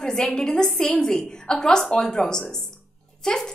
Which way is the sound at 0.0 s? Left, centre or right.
Centre.